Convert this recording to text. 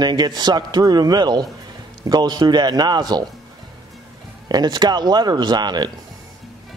Then gets sucked through the middle, goes through that nozzle. And it's got letters on it.